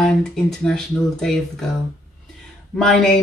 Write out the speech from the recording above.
And International Day of the Girl. My name